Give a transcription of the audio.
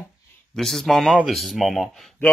This is Mama, this is Mama.